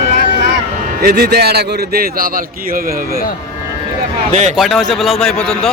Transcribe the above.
এদিকে একটা করে দে, আবার কি হবে হবে। দে। কয়টা হয়েছে বেলাল ভাই পর্যন্ত?